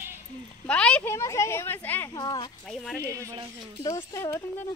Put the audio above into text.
भाई फेमस है, फेमस है। हाँ भाई हमारा फेमस दोस्त है वो तुम दोनों।